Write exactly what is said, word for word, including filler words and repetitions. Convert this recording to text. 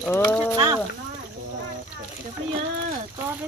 Ờ. Bây giờ.